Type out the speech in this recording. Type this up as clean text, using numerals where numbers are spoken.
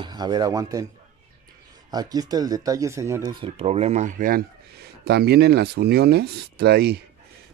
A ver, aguanten. Aquí está el detalle, señores, el problema. Vean, también en las uniones trae.